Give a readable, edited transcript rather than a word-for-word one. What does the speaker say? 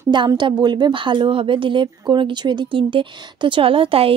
দামটা বলবে, ভালো হবে দিলে কোনো কিছু যদি কিনতে। তো চলো তাই।